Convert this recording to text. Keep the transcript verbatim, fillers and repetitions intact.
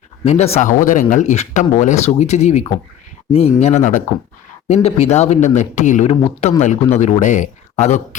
നിന്റെ സഹോദരങ്ങൾ ഇഷ്ടം പോലെ സുഖിച്ച് ജീവിക്കും. നീ ഇങ്ങനെ നടക്കും. നിന്റെ പിതാവിന്റെ നെറ്റിയിൽ ഒരു മുത്തം നൽകുന്നതിലൂടെ അതൊക്കെ.